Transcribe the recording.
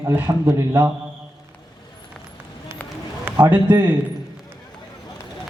அல்ஹம்துலில்லாஹ். அடுத்து.